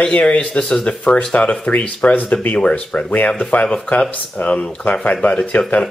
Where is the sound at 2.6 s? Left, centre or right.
Left.